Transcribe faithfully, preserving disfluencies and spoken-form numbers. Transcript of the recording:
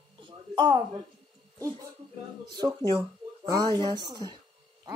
Ovo. Suknju? A, jeste.